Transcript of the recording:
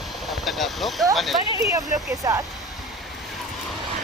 तब तक आप लोग तो बने रहिए हम लोग के साथ।